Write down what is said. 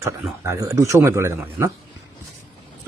ထွက်တာနော်။ဒါအတူချုံမဲ့ပြောလိုက်တယ်မှာဗျာနော်။